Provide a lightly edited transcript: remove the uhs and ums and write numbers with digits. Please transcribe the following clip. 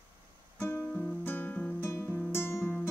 (no speech)